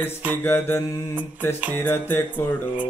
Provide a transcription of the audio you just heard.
ಸಿಗದಂತೆ ಸ್ಥಿರತೆ ಕೊಡು.